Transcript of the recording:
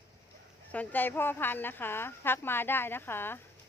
สนใจพ่อพันธุ์นะคะ ทักมาได้นะคะ